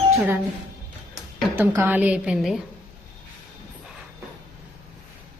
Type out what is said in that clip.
చూడండి, మొత్తం ఖాళీ అయిపోయింది.